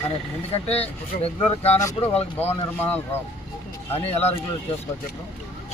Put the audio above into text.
అనేది. ఎందుకంటే రెగ్యులర్ కానప్పుడు వాళ్ళకి భవన నిర్మాణాలు రావు అని ఎలా రెగ్యులర్ చేసుకోవాలి చెప్పు.